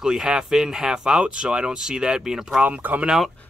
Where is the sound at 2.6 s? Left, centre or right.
Right.